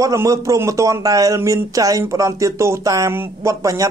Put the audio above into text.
បទល្មើសព្រហ្មទណ្ឌដែលមានចែងផ្ដន្ទាទោសតាមបទបញ្ញត្តិ។